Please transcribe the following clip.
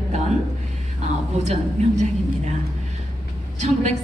고전 명작입니다.